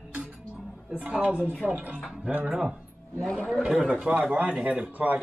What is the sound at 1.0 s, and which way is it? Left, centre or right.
Speech, right.